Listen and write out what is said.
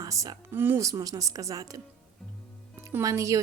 Мус, можна сказати. У мене є.